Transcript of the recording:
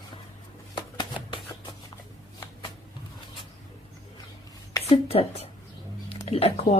6 الأكواب.